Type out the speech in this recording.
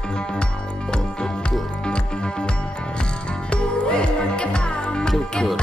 Cukur.